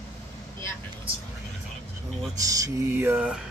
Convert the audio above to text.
Yeah. So let's see.